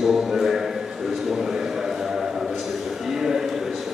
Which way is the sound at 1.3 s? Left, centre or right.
Centre.